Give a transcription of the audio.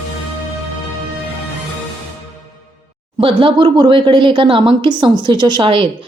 बदलापूर पूर्वेकडील एका नामांकित संस्थेच्या शाळेत.